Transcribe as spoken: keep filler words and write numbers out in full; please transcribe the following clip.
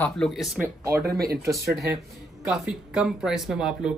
आप लोग इसमें ऑर्डर में इंटरेस्टेड हैं, काफ़ी कम प्राइस में हम आप लोग।